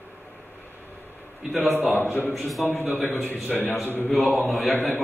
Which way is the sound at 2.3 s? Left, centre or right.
Centre.